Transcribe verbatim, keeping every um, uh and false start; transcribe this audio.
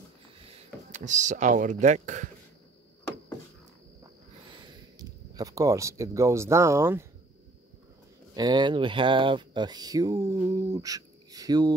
This is our deck. Of course, it goes down, and we have a huge, huge.